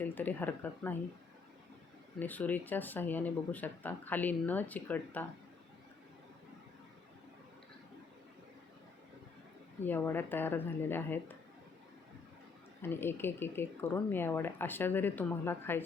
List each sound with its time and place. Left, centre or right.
0.0 s speech: centre
2.1 s speech: centre
9.8 s speech: centre
12.8 s speech: centre